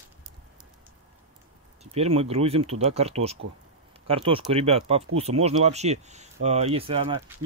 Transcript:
Теперь мы грузим туда картошку. Картошку, ребят, по вкусу. Можно вообще, если она не